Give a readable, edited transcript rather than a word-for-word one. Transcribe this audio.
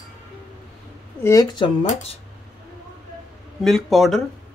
1 चम्मच milk powder.